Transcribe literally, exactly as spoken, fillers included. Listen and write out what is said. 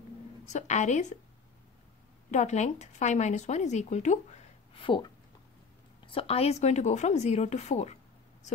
So arrays dot length five minus one is equal to four. So I is going to go from zero to four. So